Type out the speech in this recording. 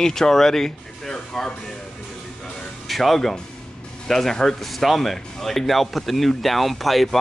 Each already. If they were carbonated, I think it'd be better. Chug them. Doesn't hurt the stomach. I like now put the new downpipe